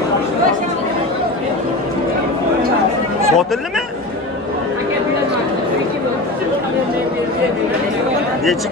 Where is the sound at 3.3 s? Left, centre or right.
Centre.